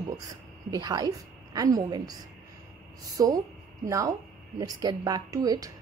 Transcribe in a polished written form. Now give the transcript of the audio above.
Books, Beehive and Moments. So now let's get back to it.